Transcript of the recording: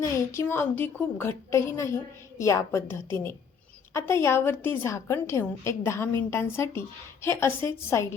नाही किंवा अगदी खूप घट्टही नाही या पद्धतीने. आता यावरती झाकण ठेवून एक 10 मिनिटांसाठी हे असेच साईडला.